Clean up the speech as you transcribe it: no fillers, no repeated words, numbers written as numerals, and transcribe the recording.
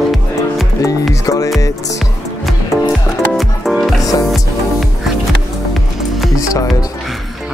He's got it. Sent. He's tired.